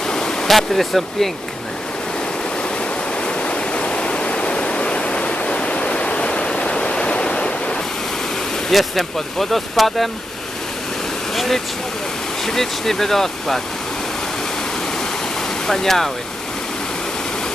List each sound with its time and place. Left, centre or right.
0.1 s waterfall: centre
0.4 s speech: centre
3.2 s waterfall: left
8.7 s speech: centre
11.3 s speech: centre
15.6 s speech: centre